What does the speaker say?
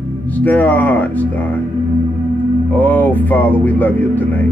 Stir our hearts, God. Oh, Father, we love you tonight.